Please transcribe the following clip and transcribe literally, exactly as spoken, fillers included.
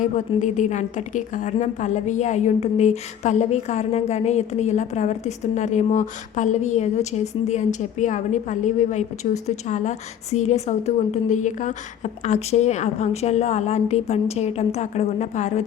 అయిపోతుంది. దీని అంతటికీ కారణం పల్లవియే అయి ఉంటుంది. పల్లవి కారణంగానే ఇతను ఇలా ప్రవర్తిస్తున్నారేమో, పల్లవి ఏదో చేసింది అని చెప్పి అవని పల్లవి వైపు చూస్తూ చాలా సీరియస్ అవుతూ ఉంటుంది. ఇక అక్షయ్ ఆ ఫంక్షన్లో అలాంటి పని చేయటంతో అక్కడ ఉన్న పార్వతి.